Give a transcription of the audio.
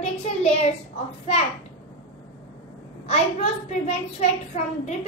Protection layers of fat. Eyebrows prevent sweat from dripping.